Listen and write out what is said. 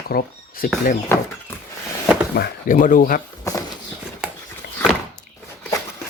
ครบ10เล่มครบ มาเดี๋ยวมาดูครับ